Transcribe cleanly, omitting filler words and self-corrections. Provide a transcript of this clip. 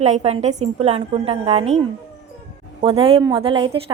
Life అంటే simple అనుకుంటాం కానీ ఉదయం మొదలైతే.